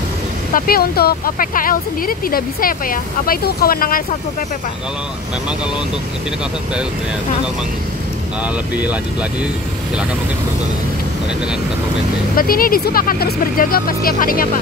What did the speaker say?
Tapi untuk PKL sendiri tidak bisa ya Pak ya? Apa itu kewenangan Satpol PP Pak? Nah, kalau untuk sini kawasan steril sebenarnya. Kalau memang lebih lanjut lagi silakan mungkin berkoordinasi dengan Satpol PP. Berarti ini Dishub akan terus berjaga Pak setiap harinya Pak?